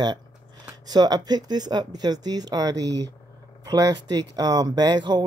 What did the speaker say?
So I picked this up because these are the plastic bag holders.